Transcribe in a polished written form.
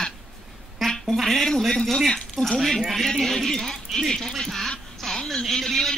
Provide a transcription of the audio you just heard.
กัดผมขัดได้ทั้งหมดเลยตรงเจอเนี่ยตรงโชว์เนี่ยผมขัดได้ทั้งหมดเลยดูดิ ชกไป3 2 1 NW.